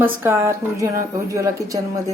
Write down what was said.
नमस्कार, उज्ज्वला किचनमध्ये.